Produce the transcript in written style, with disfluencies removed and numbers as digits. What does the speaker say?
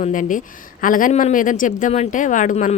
ఉందండి. అలాగని మనం ఏదైనా చెప్దామంటే వాడు మన.